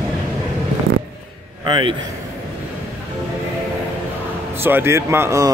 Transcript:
All right. So I did my